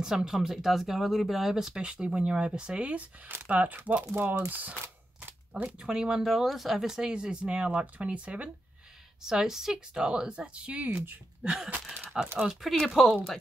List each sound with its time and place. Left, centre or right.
0.0 s speech: centre; by 5.8 s right
5.8 s speech: centre
9.2 s speech: centre
11.4 s speech: centre
12.5 s speech: centre